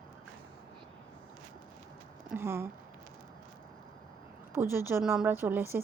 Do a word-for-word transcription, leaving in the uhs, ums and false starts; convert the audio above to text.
হ্যাঁ, পুজোর জন্য আমরা চলে এসেছি।